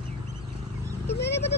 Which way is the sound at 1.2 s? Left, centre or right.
Left.